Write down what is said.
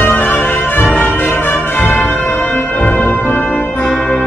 (no speech)